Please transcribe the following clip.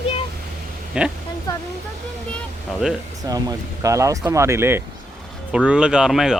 അത് കാലാവസ്ഥ മാറിയില്ലേ, ഫുള്ള് കാർമേഘ.